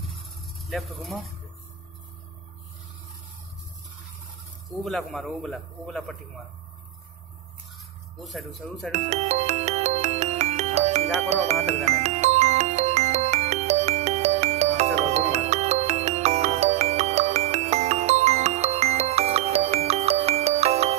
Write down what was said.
Left घुमाओ, वो वाला को मारो, वो वाला पट्टी को मारो, वो साइड उस साइड उस साइड उस साइड। हाँ सीधा करो, वहाँ तक जाने दो। हाँ चलो दोनों मारो। हाँ।